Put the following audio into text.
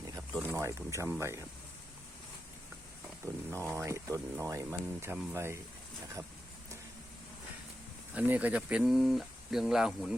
นี่ครับต้นน้อยผมชำไว้ครับ ต้นน้อยต้นน้อยมันชำไว้นะครับ อันนี้ก็จะเป็นเรื่องราวหุ่น